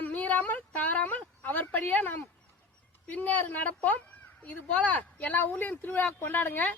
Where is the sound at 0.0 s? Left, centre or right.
Left.